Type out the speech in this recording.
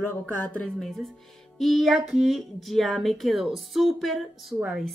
Lo hago cada 3 meses. Y aquí ya me quedó súper suave.